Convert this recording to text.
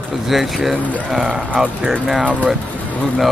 Position out there now, but who knows?